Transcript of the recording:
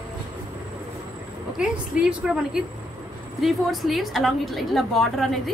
Okay, sleeves కూడా మనకి 3/4 sleeves along ఇట్లా బార్డర్ అనేది.